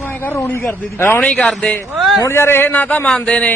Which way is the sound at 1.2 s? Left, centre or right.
Centre.